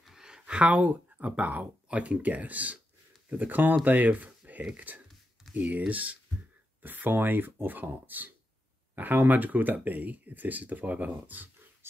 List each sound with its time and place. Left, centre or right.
0.0 s speech: centre; by 11.9 s right